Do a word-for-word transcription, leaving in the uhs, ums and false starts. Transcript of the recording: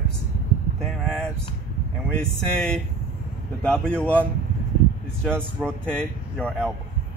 ten reps, and we say the W one is just rotate your elbow.